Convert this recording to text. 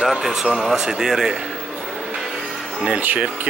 Guardate, sono a sedere nel cerchio.